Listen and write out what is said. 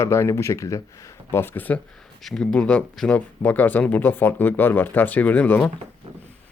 Da aynı bu şekilde baskısı. Çünkü burada şuna bakarsanız burada farklılıklar var. Ters çevirdiğim zaman.